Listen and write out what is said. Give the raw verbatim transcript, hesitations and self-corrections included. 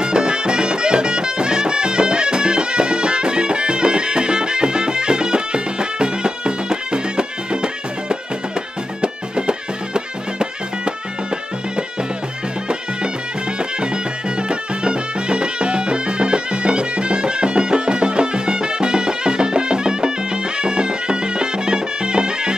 (no speech)